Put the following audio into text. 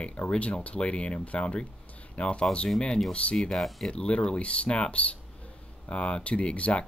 original Talladium Foundry. Now if I'll zoom in, you'll see that it literally snaps to the exact